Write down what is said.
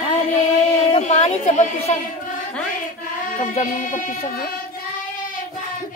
अरे पानी से pisang. Hah? Kab जमीन को pisang ya.